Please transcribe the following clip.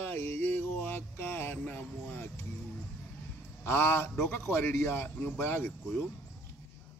Ĩgĩgwakana mwaki. Ndoka kwarĩria nyũmba ya Gĩkũyũ.